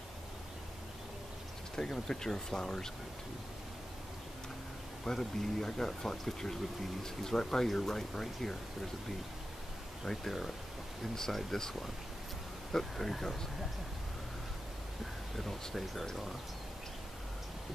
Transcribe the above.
Just taking a picture of flowers good too. But a bee, I got pictures with bees. He's right by your right, right here. There's a bee. Right there, inside this one. Oh, there he goes. They don't stay very long.